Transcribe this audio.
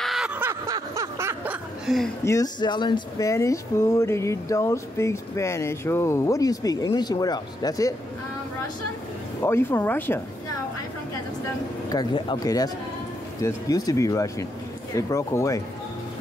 You selling Spanish food and you don't speak Spanish. Oh, what do you speak? English and what else? That's it? Russian. Oh, you from Russia? No, I'm from Kazakhstan. Okay, that's used to be Russian. They broke away.